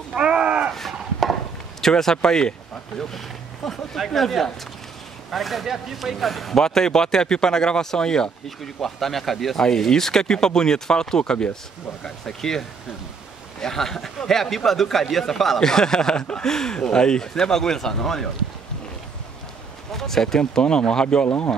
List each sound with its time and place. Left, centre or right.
0.1 s a sound: right
0.7 s a sound: centre
1.8 s speech: centre
6.6 s speech: centre
8.8 s speech: centre
19.9 s speech: centre
20.3 s speech: left